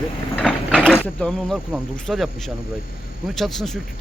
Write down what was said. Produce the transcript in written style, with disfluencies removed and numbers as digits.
Hep devamlı onlar kullandı. Ruslar yapmış yani burayı. Bunun çatısını söktük.